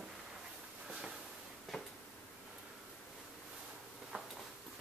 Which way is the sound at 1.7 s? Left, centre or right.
Centre.